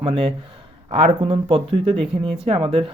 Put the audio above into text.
মানে আড় গুণন পদ্ধতিতে দেখে নিয়েছি আমাদের।